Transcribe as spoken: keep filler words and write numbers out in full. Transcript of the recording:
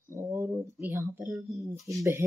और यहाँ पर एक बहन।